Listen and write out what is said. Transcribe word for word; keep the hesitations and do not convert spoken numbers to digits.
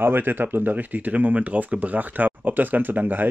Gearbeitet habt und da richtig Drehmoment drauf gebracht habt, ob das Ganze dann gehalten.